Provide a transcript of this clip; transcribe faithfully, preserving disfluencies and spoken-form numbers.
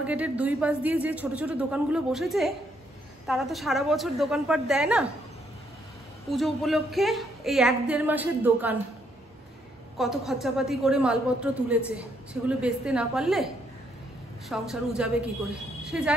মার্কেটের দুই পাশ দিয়ে যে ছোট ছোট দোকানগুলো বসেছে, তারা তো সারা বছর দোকানপাট দেয় না। পুজো উপলক্ষে এই এক দেড় মাসের দোকান কত খরচাপাতি করে মালপত্র তুলেছে, সেগুলো বেচতে না পারলে সংসার উজাবে কি করে? সে যাই।